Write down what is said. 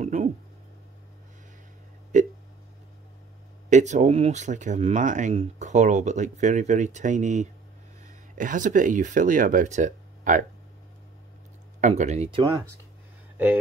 Know. It's almost like a matting coral, but like very, very tiny. It has a bit of Euphyllia about it. I'm going to need to ask.